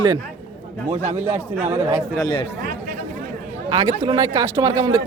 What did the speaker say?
মোষ আমি লিয়ে আসছি না, আমাদের ভাইস্তিরা লিয়ে আসছে। আগের তুলনায় কাস্টমার কেমন?